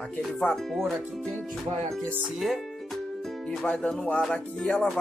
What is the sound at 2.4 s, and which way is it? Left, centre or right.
Music, centre.